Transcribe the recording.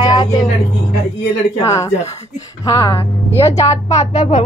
ये लड़की हाँ, ये जात पात पे।